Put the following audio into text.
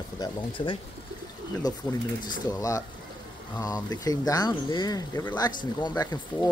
For that long today. Even though 40 minutes is still a lot. They came down and they're relaxing, going back and forth.